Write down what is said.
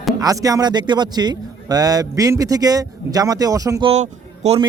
আজকে আমরা দেখতে পাচ্ছি বিএনপি থেকে জামাতে অসংখ্য কর্মী।